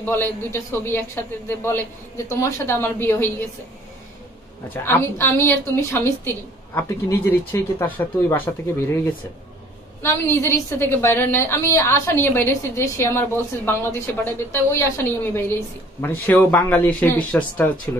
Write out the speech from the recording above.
বলে দুইটা ছবি একসাথে বলে যে তোমার সাথে আমার বিয়ে হয়ে গেছে। আচ্ছা, আমি আর তুমি স্বামী স্ত্রী। আপনি কি নিজের ইচ্ছাই কি তার সাথে ওই বাসা থেকে বের হয়ে গেছেন? না, আমি নিজের ইচ্ছা থেকে বাইরে নাই, আমি আশা নিয়ে বাইরে এসেছি যে সে আমার বলছে বাংলাদেশে পাঠাবে, তাই ওই আশা নিয়ে আমি বাইরে এসেছি। মানে সেও বাঙালি, সেই বিশ্বাসটা ছিল।